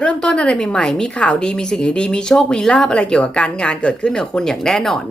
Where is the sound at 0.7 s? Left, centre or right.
Centre.